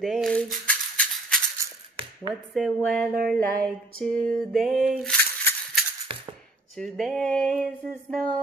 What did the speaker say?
What's the weather like today? Today is a snow.